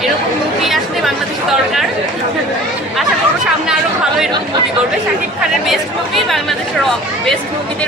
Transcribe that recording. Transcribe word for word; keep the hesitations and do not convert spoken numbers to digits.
এরকম মুভি আসলে বাংলাদেশে দরকার। আশা করবো সামনে আরো ভালো এরকম মুভি করবে। শাকিব খানের বেস্ট মুভি, বাংলাদেশের বেস্ট মুভিদের।